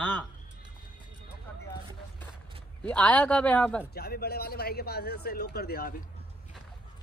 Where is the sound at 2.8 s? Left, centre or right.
Centre.